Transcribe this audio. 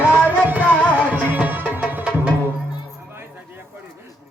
भारताची. हो.